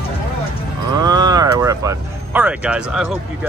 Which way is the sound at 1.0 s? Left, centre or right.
Centre.